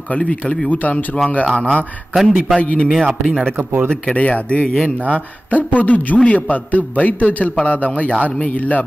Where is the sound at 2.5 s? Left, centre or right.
Left.